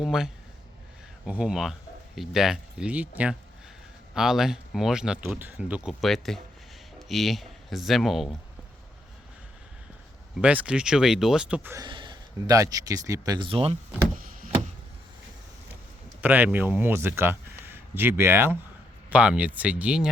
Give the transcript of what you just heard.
Гуми. Гума йде літня, але можна тут докупити і зимову. Безключовий доступ, датчики сліпих зон, преміум музика JBL, пам'ять сидіння.